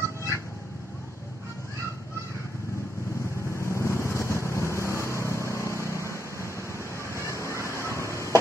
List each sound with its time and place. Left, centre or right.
3.5 s vehicle: left